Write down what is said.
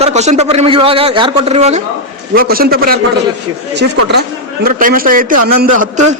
Sir, question paper ನಿಮಗೆ ಇವಾಗ ಯಾರು ಕೊಟ್ರಿ? ಇವಾಗ ಕ್ವಶನ್ ಪೇಪರ್ ಯಾರು ಕೊಟ್ರ? ಚೀಫ್ ಕೊಟ್ರ? ಅಂದ್ರೆ ಟೈಮ್ ಎಷ್ಟಾಗೈತಿ? 11:10.